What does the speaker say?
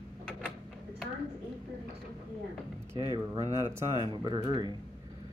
The time is 8:32 p.m. Okay, we're running out of time. We better hurry.